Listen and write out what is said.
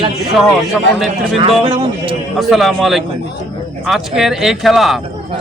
সহ সকল নেতৃবৃন্দ, আসসালামু আলাইকুম। আজকের এই খেলা